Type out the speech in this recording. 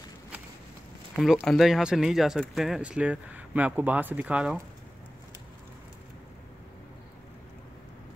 हम लोग अंदर यहाँ से नहीं जा सकते हैं, इसलिए मैं आपको बाहर से दिखा रहा हूँ।